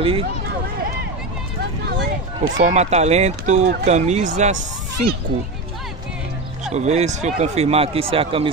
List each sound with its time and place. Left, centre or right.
0.0 s speech: right
2.6 s speech: right
6.7 s speech: right